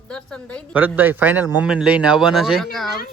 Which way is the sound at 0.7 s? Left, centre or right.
Centre.